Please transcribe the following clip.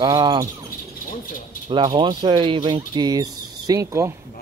Las 11:25.